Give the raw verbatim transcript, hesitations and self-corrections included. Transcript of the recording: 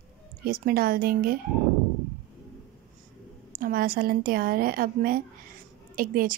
ये इसमें डाल देंगे। हमारा सालन तैयार है। अब मैं एक देग।